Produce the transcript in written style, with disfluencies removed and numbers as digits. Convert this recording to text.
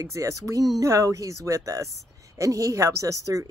Exists. We know he's with us and he helps us through